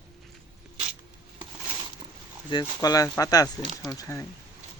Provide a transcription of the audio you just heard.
যে কলার পাতা আছে, সমস্যা নেই।